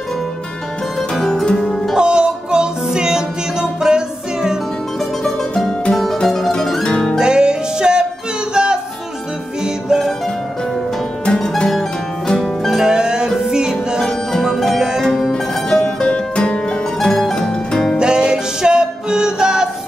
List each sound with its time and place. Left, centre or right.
1.1 s music: centre
2.0 s music: centre
5.2 s music: centre
7.2 s music: centre
11.4 s music: centre
12.4 s music: centre
12.8 s music: centre
14.0 s music: centre
14.8 s music: centre
15.0 s music: centre
15.3 s music: centre
17.9 s music: centre